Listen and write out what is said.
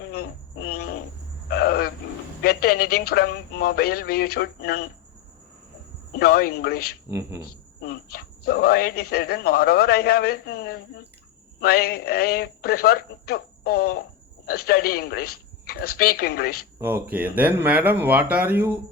get anything from mobile, we should know English. So I decided. Moreover, I prefer to study English, speak English. Okay. Then, madam, what are you